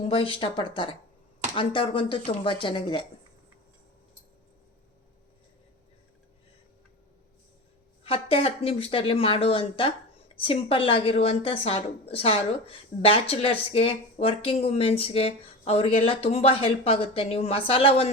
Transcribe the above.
ತುಂಬ ಇಷ್ಟಪಡ್ತಾರೆ, ಅಂಥವ್ರಿಗಂತೂ ತುಂಬ ಚೆನ್ನಾಗಿದೆ. 10 ನಿಮಿಷದಲ್ಲಿ ಮಾಡುವಂಥ ಸಿಂಪಲ್ ಆಗಿರುವಂಥ ಸಾರು ಬ್ಯಾಚುಲರ್ಸ್ಗೆ, ವರ್ಕಿಂಗ್ ವುಮೆನ್ಸ್ಗೆ ಅವರಿಗೆಲ್ಲ ತುಂಬ ಹೆಲ್ಪ್ ಆಗುತ್ತೆ. ನೀವು ಮಸಾಲ ಒಂದು.